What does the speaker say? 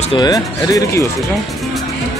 বস্তু হে? এইটো কি বস্তু?